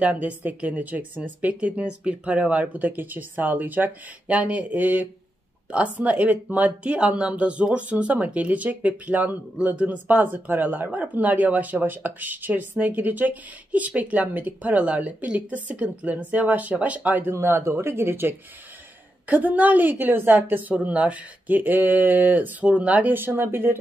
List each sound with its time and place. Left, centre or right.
0.0 s speech: right
17.3 s speech: right
19.2 s speech: right